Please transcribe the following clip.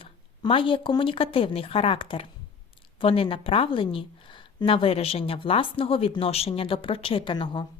має комунікативний характер. Вони направлені на вираження власного відношення до прочитаного.